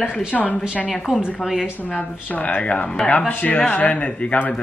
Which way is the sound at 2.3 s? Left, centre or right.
Left.